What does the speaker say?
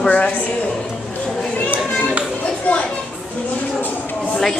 Over us. Which one? Like.